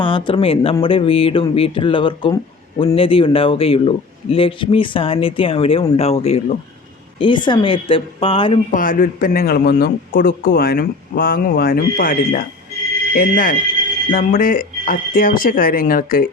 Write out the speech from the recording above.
മാത്രമേ നമ്മുടെ വീടും വീട്ടിലുള്ളവർക്കും ഉന്നതി ഉണ്ടാവുകയുള്ളൂ. ലക്ഷ്മി സാന്നിധ്യം അവിടെ ഉണ്ടാവുകയുള്ളൂ. ഈ സമയത്ത് പാലും പാലുൽപ്പന്നങ്ങളുമൊന്നും കൊടുക്കുവാനും വാങ്ങുവാനും പാടില്ല. എന്നാൽ നമ്മുടെ അത്യാവശ്യ കാര്യങ്ങൾക്ക്.